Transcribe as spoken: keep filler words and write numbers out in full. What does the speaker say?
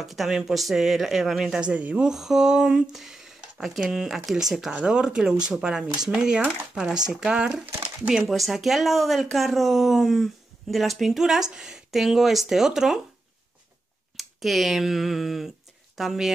Aquí también pues eh, herramientas de dibujo, aquí, en, aquí el secador que lo uso para mis medias, para secar. Bien, pues aquí al lado del carro de las pinturas tengo este otro que mmm, también.